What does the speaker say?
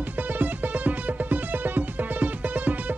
(no speech)